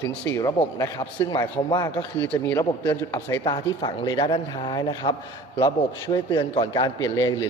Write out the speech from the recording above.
ถึง 4 ระบบนะครับ ซึ่งหมายความว่าก็คือจะมีระบบเตือนจุดอับสายตาที่ฝังเรดาร์ด้านท้ายนะครับ ระบบช่วยเตือนก่อนการเปลี่ยนเลนหรือ